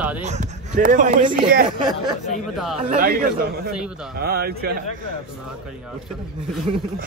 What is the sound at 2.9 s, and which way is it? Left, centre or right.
A man's voice, right.